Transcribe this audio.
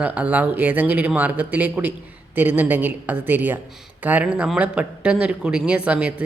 അള്ളാഹു ഏതെങ്കിലും ഒരു മാർഗത്തിലേക്കൂടി തരുന്നുണ്ടെങ്കിൽ അത് തരിക. കാരണം നമ്മളെ പെട്ടെന്നൊരു കുടുങ്ങിയ സമയത്ത്.